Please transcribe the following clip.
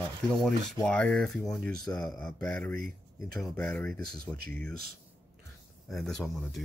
If you don't want to use wire, if you want to use a battery, internal battery, this is what you use. And that's what I'm going to do.